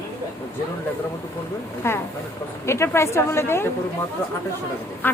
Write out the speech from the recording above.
জেরুন লেদারের মধ্যে পড়বে। হ্যাঁ। 100%। এটার প্রাইসটা বলে দেই। এটা পড়বে মাত্র 2800 টাকা পড়বে।